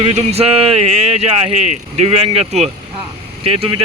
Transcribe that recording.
तुम्ही तुमचं हे जे आहे दिव्यांगत्व, ते तुम्ही.